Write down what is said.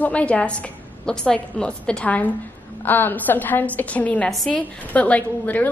What my desk looks like most of the time. Sometimes it can be messy, but like literally.